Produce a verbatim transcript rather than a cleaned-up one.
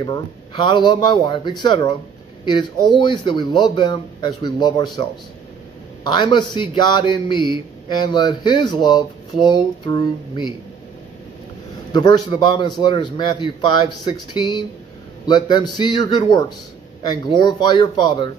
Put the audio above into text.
How to love my wife, et cetera. It is always that we love them as we love ourselves. I must see God in me and let His love flow through me. The verse at the bottom of this letter is Matthew five sixteen. Let them see your good works and glorify your Father.